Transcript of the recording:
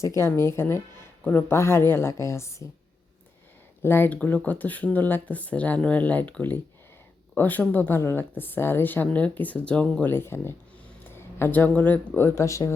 কি আমি এখানে কোনো পাহাড়ি এলাকায় আছি। লাইটগুলো কত সুন্দর লাগতেছে, রানওয়ের লাইটগুলি অসম্ভব ভালো লাগতেছে। আর এই সামনেও কিছু জঙ্গল এখানে, আর জঙ্গলের ওই পাশে।